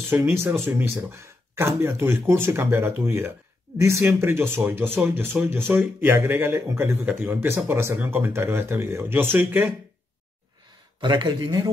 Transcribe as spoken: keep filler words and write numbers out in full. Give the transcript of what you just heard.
Soy mísero, soy mísero. Cambia tu discurso y cambiará tu vida. Di siempre yo soy, yo soy, yo soy, yo soy y agrégale un calificativo. Empieza por hacerle un comentario de este video. ¿Yo soy qué? Para que el dinero